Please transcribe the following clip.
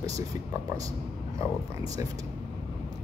Specific purpose, health and safety.